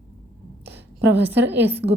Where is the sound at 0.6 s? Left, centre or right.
Right.